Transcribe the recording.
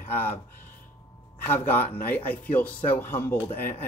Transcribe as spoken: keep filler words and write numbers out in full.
Have, have gotten. I, I feel so humbled and,